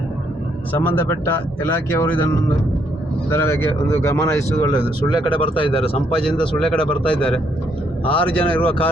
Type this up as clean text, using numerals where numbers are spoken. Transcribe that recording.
ಸಂಬಂಧಪಟ್ಟ ಇಲಾಖೆಯವರು ಇದರ ಬಗ್ಗೆ ಒಂದು ಗಮನ ಹರಿಸುವುದು ಒಳ್ಳೆಯದು. ಸುಳ್ಯ ಕಡೆ ಬರ್ತಾ ಇದ್ದಾರೆ, ಸಂಪಾಜೆಯಿಂದ ಸುಳ್ಯ ಕಡೆ ಬರ್ತಾ ಇದ್ದಾರೆ. 6 ಜನ ಇರುವ ಕಾರ್.